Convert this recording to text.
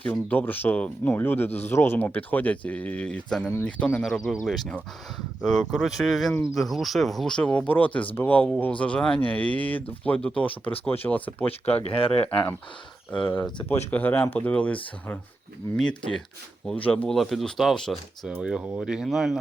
Добре, що, ну, люди з розумом підходять і це ніхто не наробив лишнього. Коротше, він глушив, глушив обороти, збивав угол зажигання і вплоть до того, що перескочила цепочка ГРМ. Цепочка ГРМ, подивились мітки, вже була підуставша, це його оригінальна.